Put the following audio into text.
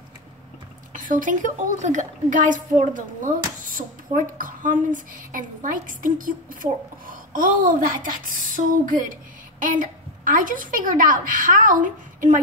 So thank you all the guys for the love, support, comments, and likes. Thank you for all of that. That's so good. And I just figured out how in my